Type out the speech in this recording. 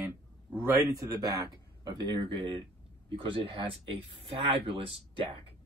Right into the back of the integrated because it has a fabulous DAC.